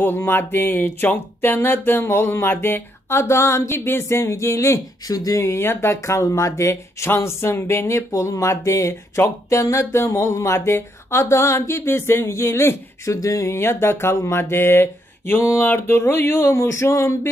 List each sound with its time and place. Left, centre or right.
0.0 s music: left
5.0 s speech: left
5.5 s a sound: left
6.2 s speech: left
7.1 s a sound: left
14.4 s mantra: left
15.6 s music: left
16.5 s speech: left